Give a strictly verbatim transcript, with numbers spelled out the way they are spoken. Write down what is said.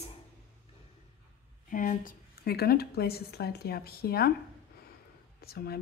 And we're going to place it slightly up here. So my